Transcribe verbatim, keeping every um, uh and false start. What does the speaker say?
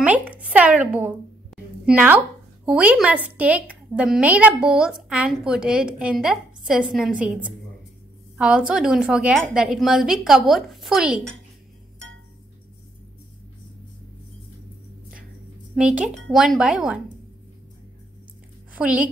Make several bowls. Now we must take the made up bowls and put it in the sesame seeds. Also, don't forget that it must be covered fully. Make it one by one, fully.